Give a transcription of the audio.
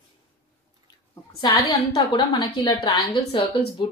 శారీ అంతా కూడా మనకి ఇలా ట్రయాంగిల్ సర్కిల్స్.